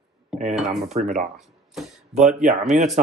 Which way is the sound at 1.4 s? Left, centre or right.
Centre.